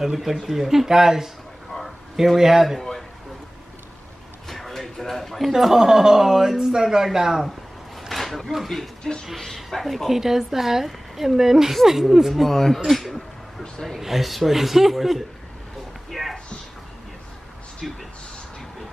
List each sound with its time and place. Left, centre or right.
0.0 s speech: centre
2.3 s speech: centre
4.5 s a sound: centre
5.5 s speech: centre
8.1 s a sound: centre
8.6 s speech: centre
10.0 s speech: centre
12.4 s speech: centre
16.1 s a sound: centre
17.8 s speech: centre